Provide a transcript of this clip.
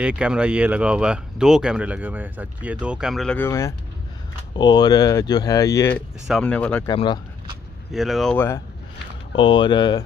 एक कैमरा ये लगा हुआ है, दो कैमरे लगे हुए हैं सच, ये दो कैमरे लगे हुए हैं। और जो है ये सामने वाला कैमरा ये लगा हुआ है। और।